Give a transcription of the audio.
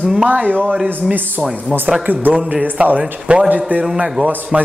Maiores missões, mostrar que o dono de restaurante pode ter um negócio, mas